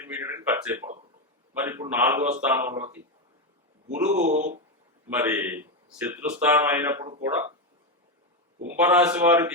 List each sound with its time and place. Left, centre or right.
0.0 s speech: centre
4.1 s speech: right
5.0 s speech: centre
8.8 s a man's voice: centre